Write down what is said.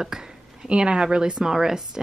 And I have really small wrists.